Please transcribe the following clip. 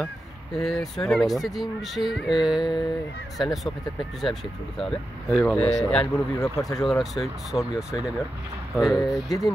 Söylemek Alalım. istediğim bir şey, seninle sohbet etmek güzel bir şey Turgut abi. Eyvallah. Sağ ol. Yani bunu bir röportaj olarak sormuyor, söylemiyorum. Evet. Dediğim